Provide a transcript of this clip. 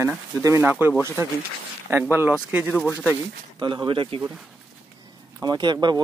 না। যদি আমি না করে বসে থাকি, একবার লস খেয়ে যদি বসে থাকি, তাহলে হবেটা কী করে? আমাকে একবার।